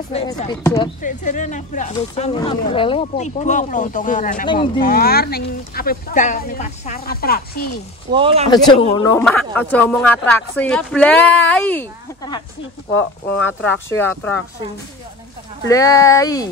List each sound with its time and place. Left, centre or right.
0.1 s speech: centre
8.1 s speech: centre
8.6 s speech: centre
13.6 s speech: centre
15.7 s speech: centre